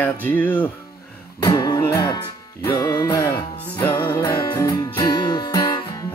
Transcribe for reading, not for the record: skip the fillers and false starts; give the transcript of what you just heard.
Got you, moonlight, you're my starlight. I need you.